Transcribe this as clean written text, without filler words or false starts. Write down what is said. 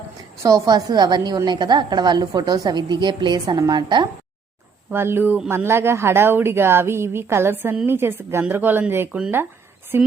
Sofas అవన్నీ ఉన్నాయి కదా, అక్కడ వాళ్ళు ఫొటోస్ అవి దిగే ప్లేస్ అనమాట. వాళ్ళు మనలాగా హడావుడిగా అవి ఇవి కలర్స్ అన్నీ చేసి గందరగోళం చేయకుండా.